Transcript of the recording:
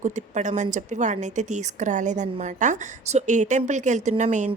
తిప్పడం అని చెప్పి వాడినైతే తీసుకురాలేదనమాట. సో ఏ టెంపుల్కి వెళ్తున్నాం ఏంటి?